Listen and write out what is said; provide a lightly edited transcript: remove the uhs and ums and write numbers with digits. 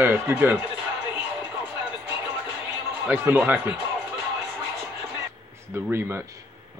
Yeah, good game. Thanks for not hacking. This is the rematch.